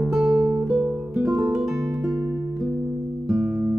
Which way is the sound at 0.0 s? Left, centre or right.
Centre.